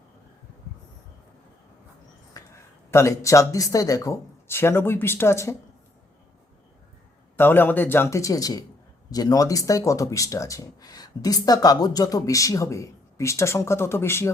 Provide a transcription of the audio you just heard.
তাহলে 4 দিস্তায় দেখো 96 পৃষ্ঠা আছে। তাহলে আমাদের জানতে চেয়েছে যে 9 দিস্তায় কত পৃষ্ঠা আছে। দিস্তা কাগজ যত বেশি হবে পৃষ্ঠা সংখ্যা তত বেশি হবে।